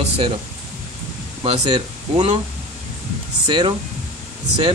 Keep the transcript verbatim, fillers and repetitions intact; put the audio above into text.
cero. Va a ser uno, cero, cero.